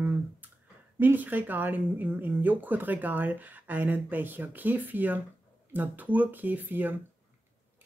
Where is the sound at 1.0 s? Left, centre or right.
Right.